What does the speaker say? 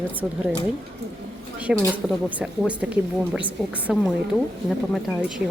900 гривень. Ще мені сподобався ось такий бомбер з оксамиту. Не пам'ятаю, чи